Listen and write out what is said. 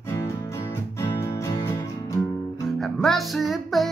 Have mercy, baby.